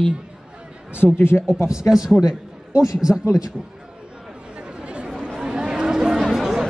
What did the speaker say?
Soutěže Opavské schody. Už za chviličku.